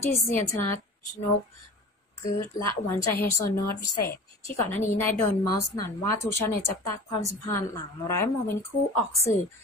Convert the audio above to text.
คริสเตียน ธนชนก กู๊ดและหวานใจไฮโซโน้ต วิเศษ ที่ก่อนหน้านี้ได้โดนเมาท์สนั่นว่าถูกชาวเน็ตจับตาความสัมพันธ์หลังไร้โมเมนต์คู่ออกสื่อ